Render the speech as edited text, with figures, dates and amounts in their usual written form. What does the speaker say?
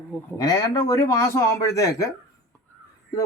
അങ്ങനെ കണ്ട് ഒരു മാസം ആകുമ്പോഴത്തേക്ക്. ഇത്.